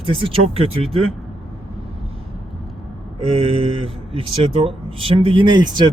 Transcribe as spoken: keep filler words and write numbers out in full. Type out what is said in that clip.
Kalitesi çok kötüydü. Ee, X C şimdi yine X C.